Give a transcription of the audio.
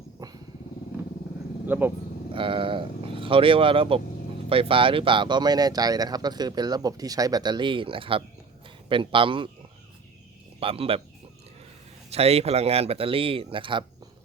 ระบบ เขาเรียกว่าระบบไฟฟ้าหรือเปล่าก็ไม่แน่ใจนะครับ ก็คือเป็นระบบที่ใช้แบตเตอรี่นะครับ เป็นปั๊มแบบ ใช้พลังงานแบตเตอรี่นะครับ